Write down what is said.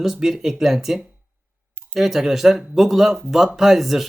Bir eklenti. Evet arkadaşlar, Google'a Wappalyzer.